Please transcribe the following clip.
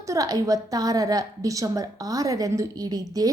1956ರ December 6ರಂದು ಇಡೀ ದೇಶ.